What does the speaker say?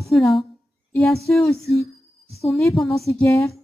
Orphelins, et à ceux aussi qui sont nés pendant ces guerres.